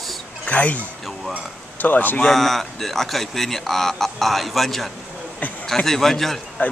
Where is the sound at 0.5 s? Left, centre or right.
Left.